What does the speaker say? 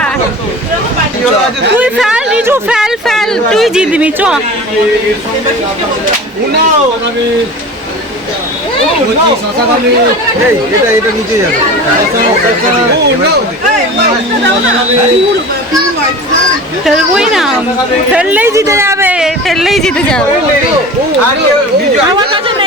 তুই fail Riju, fail fail, তুই জিতবি, চ। এটা নিচে যাবে। ফেলবোই না, ফেললেই জিতে যাবে, ফেললেই জিতে যাবে। আমার কাছে।